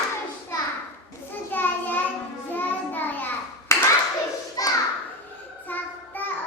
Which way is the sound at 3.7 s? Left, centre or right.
Left.